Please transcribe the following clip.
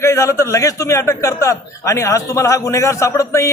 काही झालं तर लगेच तुम्ही अटक करतात आणि आज तुम्हाला हा गुन्हेगार सापडत नाही.